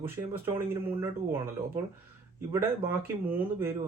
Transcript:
Push ചെയ്യുമ്പോൾ stone ഇങ്ങനെ മുന്നോട്ട് പോവാണല്ലോ. അപ്പോൾ ഇവിടെ ബാക്കി 3 പേര്.